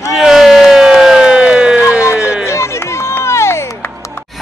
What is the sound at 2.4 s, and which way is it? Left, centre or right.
Run, left.